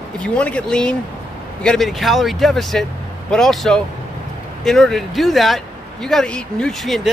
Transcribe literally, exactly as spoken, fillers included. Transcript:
If you want to get lean, you gotta be in a calorie deficit, but also, in order to do that, you gotta eat nutrient